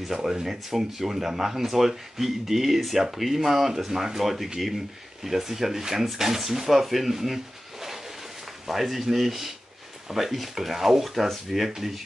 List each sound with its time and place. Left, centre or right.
0.1 s speech: centre
8.6 s speech: centre